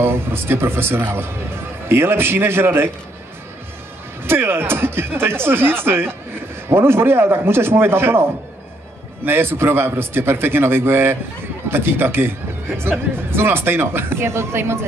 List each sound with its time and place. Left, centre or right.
0.0 s a man's voice: right
4.2 s a man's voice: right